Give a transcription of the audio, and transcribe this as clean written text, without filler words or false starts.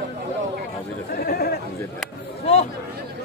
Abi de.